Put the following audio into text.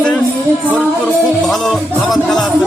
ফরিদপুর খুব ভালো ধাবান খেলা।